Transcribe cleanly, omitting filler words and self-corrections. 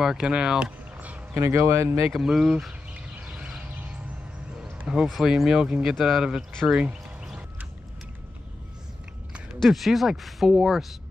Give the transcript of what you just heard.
Our canal. Gonna go ahead and make a move. Hopefully Emil can get that out of a tree. Dude, she's like 4.